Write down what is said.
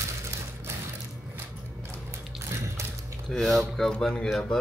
तो ये आपका बन गया।